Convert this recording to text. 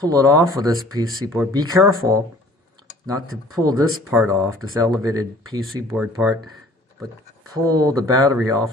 Pull it off of this PCBoard. Be careful not to pull this part off, this elevated PCBoard part, but pull the battery off